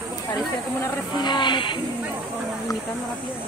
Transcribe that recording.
Parece como una resina como imitando la piedra.